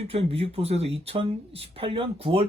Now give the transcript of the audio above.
뮤직포스에서 2018년 9월.